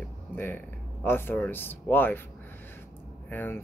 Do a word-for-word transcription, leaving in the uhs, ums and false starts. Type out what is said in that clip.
the author's wife. And.